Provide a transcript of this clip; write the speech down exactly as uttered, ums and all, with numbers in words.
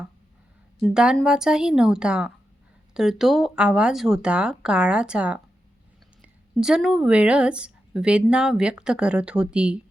दानवाचाही नव्हता, तर तो आवाज होता काळाचा. जणू वेळच वेदना व्यक्त करत होती.